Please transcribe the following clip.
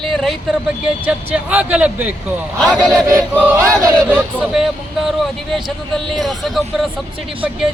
ರೈತರ ಬಗ್ಗೆ ಚರ್ಚೆ ಆಗಲೇಬೇಕು. ಲೋಕಸಭೆಯ ಮುಂಗಾರು ಅಧಿವೇಶನದಲ್ಲಿ ರಸಗೊಬ್ಬರ ಸಬ್ಸಿಡಿ ಬಗ್ಗೆ.